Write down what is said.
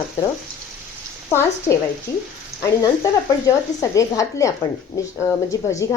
मात्र फास्ट ठेवायची. आणि नंतर आपण जेव्हा ते सगळे घातले आपण, म्हणजे भजी.